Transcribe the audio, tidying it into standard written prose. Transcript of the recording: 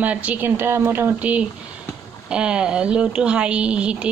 আমার চিকেনটা মোটামুটি low to high হিটে।